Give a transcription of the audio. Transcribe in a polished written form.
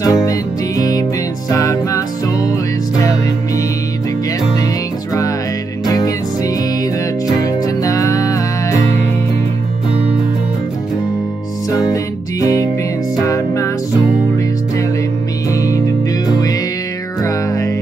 Something deep inside my soul is telling me to get things right, and you can see the truth tonight. Something deep inside my soul is telling me to do it right.